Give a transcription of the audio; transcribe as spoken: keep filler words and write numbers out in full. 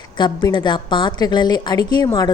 ಕಬ್ಬಿಣದ ಪಾತ್ರೆಗಳಲ್ಲಿ ಅಡಿಗೆ ಮಾಡೋ.